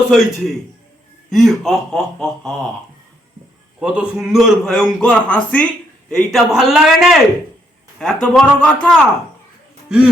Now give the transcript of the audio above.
হয়েছে। ই হা হা হা হা, কত সুন্দর ভয়ঙ্কর হাসি, এইটা ভাল লাগে না? এত বড় কথা।